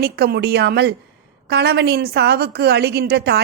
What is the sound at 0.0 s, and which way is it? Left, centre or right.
A woman's voice, right.